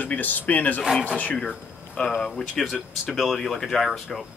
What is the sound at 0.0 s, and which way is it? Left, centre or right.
Speech, left.